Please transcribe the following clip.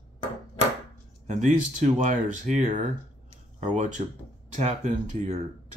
And these two wires here are what you tap into your